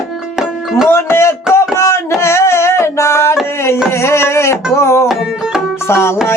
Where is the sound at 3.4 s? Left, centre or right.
Left.